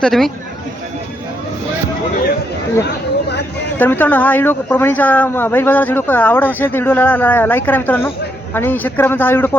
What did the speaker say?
तुम्ही. तर मित्रांनो, हा व्हिडिओ परभणीचा बैल बाजाराचा व्हिडिओ आवडत असेल तर व्हिडिओला लाईक करा मित्रांनो आणि शेतकऱ्यांचा हा व्हिडिओ.